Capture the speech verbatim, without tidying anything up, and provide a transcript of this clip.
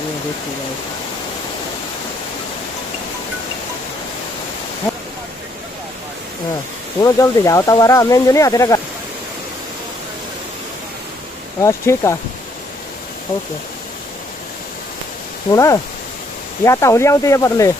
ये देखिए गाइस, हाँ थोड़ा जल्दी जाओ तबारा मैं जो नहीं आते रखा। बस ठीक है, ओके। सुना या तो होली आऊँ ये पतले।